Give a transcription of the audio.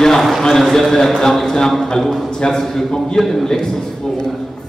Ja, meine sehr verehrten Damen und Herren, hallo und herzlich willkommen hier im Lexus Forum.